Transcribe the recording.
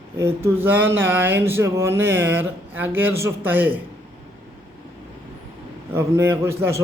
এই তুজা 9 সেবনের আগের সপ্তাহে আপনি কইসলা।